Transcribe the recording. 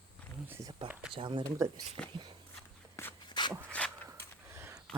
Size patlıcanlarımı da göstereyim. Oh.